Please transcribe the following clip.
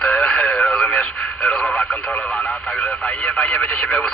Rozumiesz, rozmowa kontrolowana, także fajnie, fajnie będzie ciebie.